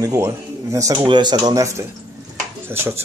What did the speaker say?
Igår. Nästan godare så här dagen efter. Så här kött.